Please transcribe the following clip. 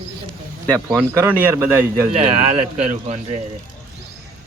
તે ફોન કરો ને યાર બધા જલ્દી. એટલે હાલ જ કરું ફોન, રે રે.